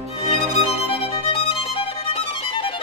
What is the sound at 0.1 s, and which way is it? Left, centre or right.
Music, left.